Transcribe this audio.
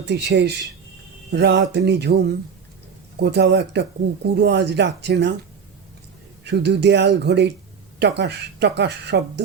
শেষ, রাত নিঝুম, কোথাও একটা কুকুরও আজ ডাকছে না, শুধু দেয়াল ঘড়ির টকাস টকাস শব্দ।